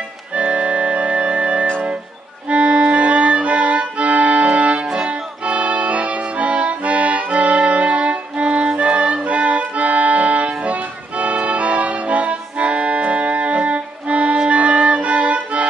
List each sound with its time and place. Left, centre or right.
0.3 s organ: right
2.4 s accordion: right
5.0 s music: right
6.1 s accordion: right